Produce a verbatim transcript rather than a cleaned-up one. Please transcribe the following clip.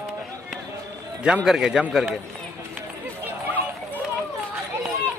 Jump करके, jump करके।